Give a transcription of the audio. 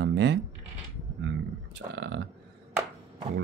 다음에 자, 이걸.